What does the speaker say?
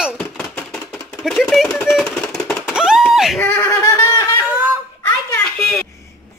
Put your faces in. Oh! I got it.